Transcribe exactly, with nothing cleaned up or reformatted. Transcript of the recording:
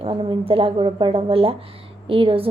మనం ఇంతలా గొడవపడడం వల్ల ఈరోజు.